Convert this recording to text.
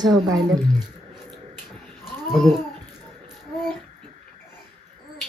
छ भाइले। अब।